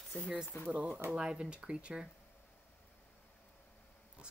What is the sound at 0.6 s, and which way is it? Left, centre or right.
Speech, right.